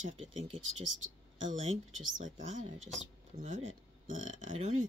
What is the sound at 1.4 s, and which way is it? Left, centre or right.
Speech, right.